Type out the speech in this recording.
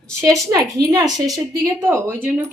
শেষ না, ঘি না শেষের দিকে তো, ওই জন্য।